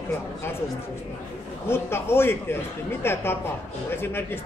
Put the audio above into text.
Vuokra-asumisesta. Mutta oikeasti, mitä tapahtuu? Esimerkiksi